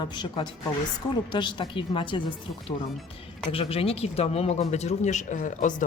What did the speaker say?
Na przykład w połysku lub też taki w macie ze strukturą. Także grzejniki w domu mogą być również ozdobne.